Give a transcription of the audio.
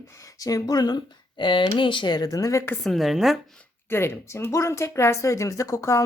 Şimdi burunun ne işe yaradığını ve kısımlarını görelim. Şimdi burun tekrar söylediğimizde koku alma.